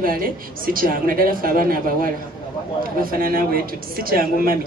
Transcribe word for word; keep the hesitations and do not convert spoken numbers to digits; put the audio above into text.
Si kyangu, naddala ffe abaana abawala abafaanana bwe tuti, si kyangu mami.